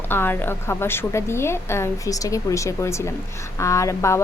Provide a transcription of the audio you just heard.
আর খাবার সোডা দিয়ে ফ্রিজটাকে পরিষ্কার করেছিলাম। আর বাবা।